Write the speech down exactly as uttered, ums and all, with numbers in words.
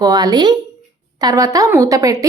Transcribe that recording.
తర్వాత మూత పెట్టి.